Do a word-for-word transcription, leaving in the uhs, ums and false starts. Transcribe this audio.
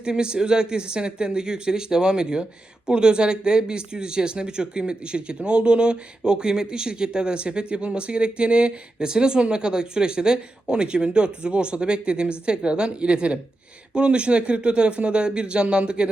Ettiğimiz özellikle hisse senetlerindeki yükseliş devam ediyor. Burada özellikle BIST yüz içerisinde birçok kıymetli şirketin olduğunu ve o kıymetli şirketlerden sepet yapılması gerektiğini ve sene sonuna kadarki süreçte de on iki bin dört yüzü borsada beklediğimizi tekrardan iletelim. Bunun dışında kripto tarafında da bir canlandık.